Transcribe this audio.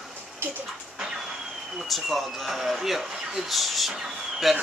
What's it called? You know, it's better.